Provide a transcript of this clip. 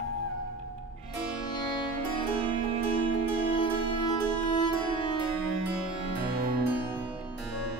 (no speech)